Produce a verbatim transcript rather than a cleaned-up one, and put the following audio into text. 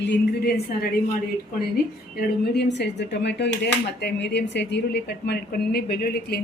ಇಲ್ಲಿ ಇಂಗ್ರೀಡಿಯೆಂಟ್ಸ್ನ ರೆಡಿ ಮಾಡಿ ಇಟ್ಕೊಂಡಿದ್ದೀನಿ. ಎರಡು ಮೀಡಿಯಮ್ ಸೈಜ್ದು ಟೊಮೆಟೊ ಇದೆ ಮತ್ತು ಮೀಡಿಯಮ್ ಸೈಜ್ ಈರುಳ್ಳಿ ಕಟ್ ಮಾಡಿ ಇಟ್ಕೊಂಡಿದ್ದೀನಿ. ಬೆಳ್ಳುಳ್ಳಿ ಕ್ಲೀನ್.